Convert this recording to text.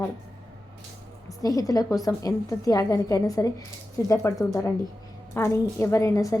స్నేహితుల కోసం ఎంత త్యాగానికైనా సరే సిద్ధపడుతుంటారండి. కానీ ఎవరైనా సరే.